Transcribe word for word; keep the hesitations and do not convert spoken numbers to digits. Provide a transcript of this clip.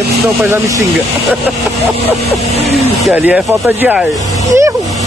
Senão o pai já me xinga. Que ali é falta de ar.